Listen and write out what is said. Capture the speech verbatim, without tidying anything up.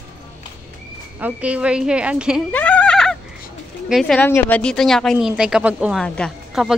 Okay, we're here again. Guys, alam niyo ba, dito niya ako hinihintay kapag umaga. Kapag